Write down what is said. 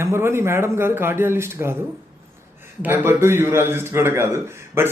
Number 1, ఈ madam గారు cardiologist కాదు. నెంబర్ 2 యూరాలజిస్ట్ కూడా కాదు. బట్.